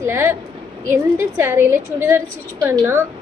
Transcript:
எந்த சேரீயில் சுடிதார் ஸ்டிச் பண்ணால்.